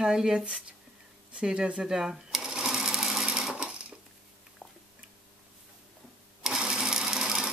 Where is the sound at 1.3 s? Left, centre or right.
Centre.